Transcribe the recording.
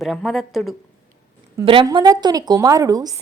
బ్రహ్మదత్తుడు. బ్రహ్మదత్తుని కుమారుడు.